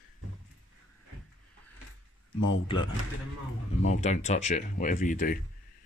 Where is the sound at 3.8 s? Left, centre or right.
Left.